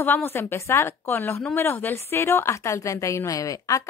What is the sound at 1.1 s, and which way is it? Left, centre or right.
A woman's voice, left.